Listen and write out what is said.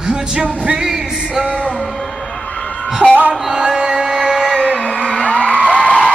Could you be so heartless?